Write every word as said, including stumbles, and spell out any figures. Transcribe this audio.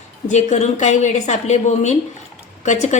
जे करून काही वेळेस आपले बोंबील कचकच.